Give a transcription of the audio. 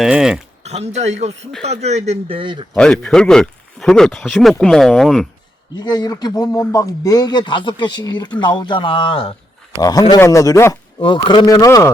감자 이거 숨 따줘야 된대, 이렇게. 아니, 별걸 다시 먹구먼. 이게 이렇게 보면 막 4개, 5개씩 이렇게 나오잖아. 아, 한 개만 놔두려? 어, 그러면은.